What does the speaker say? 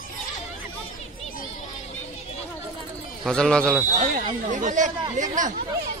नचल नचल।